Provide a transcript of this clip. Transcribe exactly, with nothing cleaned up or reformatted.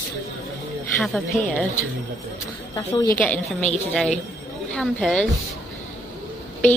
Have appeared. That's all you're getting from me today. Hampers. Big.